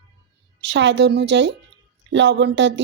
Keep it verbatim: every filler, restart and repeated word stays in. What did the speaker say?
স্বাদ অনুযায়ী লবণটা।